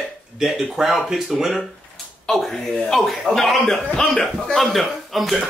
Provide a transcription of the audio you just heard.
That the crowd picks the winner. Okay. Yeah. Okay. No, I'm done. I'm done. Okay. I'm done. I'm done.